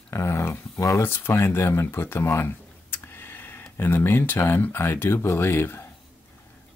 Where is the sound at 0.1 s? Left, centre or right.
Left.